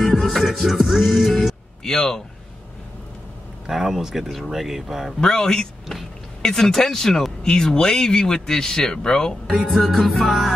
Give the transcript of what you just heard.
Will set you free. Yo. I almost get this reggae vibe. Bro, it's intentional. He's wavy with this shit, bro. To confide.